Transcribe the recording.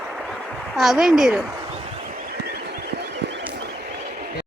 ആ വേണ്ടി വരും.